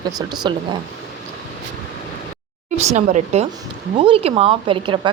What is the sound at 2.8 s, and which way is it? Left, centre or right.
A woman's voice, right.